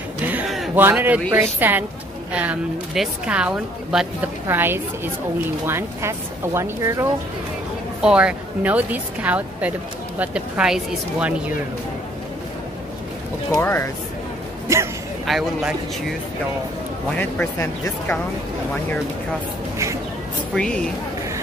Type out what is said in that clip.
100% discount, but the price is only €1, or no discount, but the price is €1. Of course, I would like to choose the 100% discount, €1 because it's free.